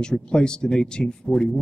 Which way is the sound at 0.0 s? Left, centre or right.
Centre.